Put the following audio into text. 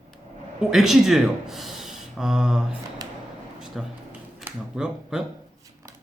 오, 엑시즈예요. 아, 봅시다. 나왔고요. 과연?